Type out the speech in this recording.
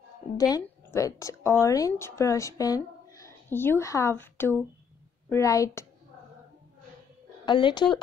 Then with orange brush pen you have to write a little.